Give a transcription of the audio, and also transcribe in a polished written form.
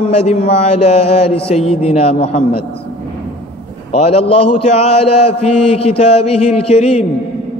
وعلى آل سيدنا محمد. قال الله تعالى في كتابه الكريم.